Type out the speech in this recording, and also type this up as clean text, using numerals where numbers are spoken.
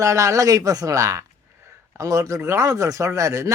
அல்லகை பசங்களா. அங்கே ஒருத்தர் கிராமத்தில் சொல்கிறாரு.